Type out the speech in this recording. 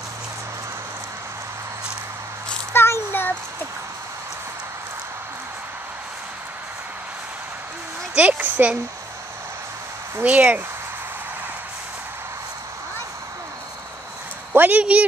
Find the Dixon. Weird. What if you